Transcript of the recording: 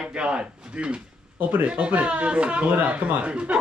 God, dude. Open it, open it. Pull it out, come on.